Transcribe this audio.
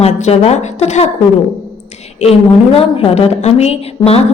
মাদ্ৰৱা তথা কুৰু। এই মনোৰম হ্ৰদত আমি মাঘ।